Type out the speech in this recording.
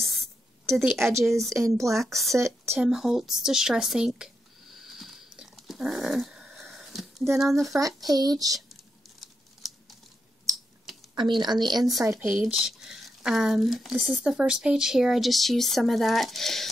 Did the edges in black soot Tim Holtz Distress Ink. Then on the front page, I mean on the inside page, this is the first page here. I just used some of that.